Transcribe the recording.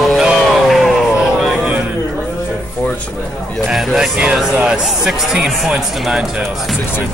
Unfortunate. Yeah, And that gives 16 points to Ninetales. 16.